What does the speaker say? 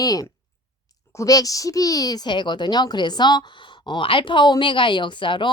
912세거든요. 그래서 알파 오메가의 역사로.